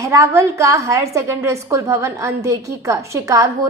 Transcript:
अहरवल का higher secondary school भवन अनदेखी का शिकार हो।